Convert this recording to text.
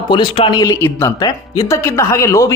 Police ಠಾಣೆಯಲ್ಲಿ ಇದ್ದಂತೆ. ಇದ್ದಕ್ಕಿದ್ದ ಹಾಗೆ ಲೋ.